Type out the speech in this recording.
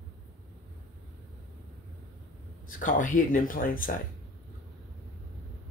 It's called Hidden in Plain Sight.